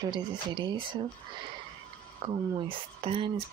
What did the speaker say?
Flores de cerezo. ¿Cómo están?